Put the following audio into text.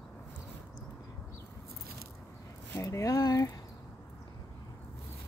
Here they are.